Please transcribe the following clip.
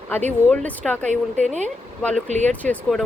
అది old stock అయి ఉంటేనే వాళ్ళు క్లియర్ చేసుకోవడం.